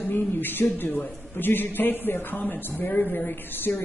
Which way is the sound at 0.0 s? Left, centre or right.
Left.